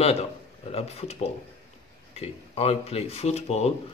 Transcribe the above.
ماذا؟ ألعب football. Okay, I play football.